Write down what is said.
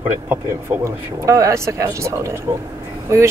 Pop it in footwell if you want. Oh, that's okay, I'll just hold it. We were